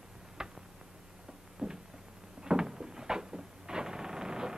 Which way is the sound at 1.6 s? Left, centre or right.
Right.